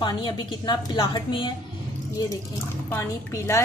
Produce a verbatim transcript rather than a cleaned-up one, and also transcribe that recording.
पानी अभी कितना पिलाहट में है, ये देखें पानी पीला है।